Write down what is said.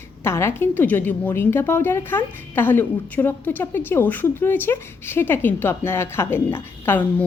তারা কিন্তু যদি মোরিঙ্গা পাউডার খান তাহলে উচ্চ রক্তচাপের যে ওষুধ রয়েছে সেটা কিন্তু আপনারা খাবেন না, কারণ।